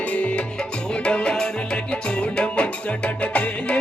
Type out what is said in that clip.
చూడవారులకి చూడముచ్చటట.